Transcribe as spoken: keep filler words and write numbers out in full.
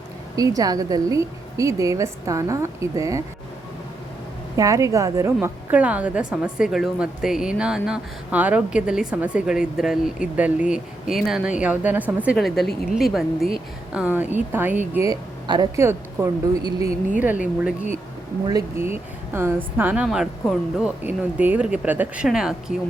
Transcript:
ಈ ಜಾಗದಲ್ಲಿ ಈ ದೇವಸ್ಥಾನ ಇದೆ. ಯಾರಿಗಾದರೂ ಮಕ್ಕಳಾಗದ ಸಮಸ್ಯೆಗಳು ಮತ್ತು ಏನಾನ ಆರೋಗ್ಯದಲ್ಲಿ ಸಮಸ್ಯೆಗಳಿದ್ರಲ್ಲಿ ಇದ್ದಲ್ಲಿ, ಏನಾನ ಯಾವ್ದಾನ ಸಮಸ್ಯೆಗಳಿದ್ದಲ್ಲಿ ಇಲ್ಲಿ ಬಂದು ಈ ತಾಯಿಗೆ ಹರಕೆ ಹೊತ್ಕೊಂಡು ಇಲ್ಲಿ ನೀರಲ್ಲಿ ಮುಳುಗಿ ಮುಳುಗಿ ಸ್ನಾನ ಮಾಡಿಕೊಂಡು ಇನ್ನು ದೇವರಿಗೆ ಪ್ರದಕ್ಷಿಣೆ ಹಾಕಿ.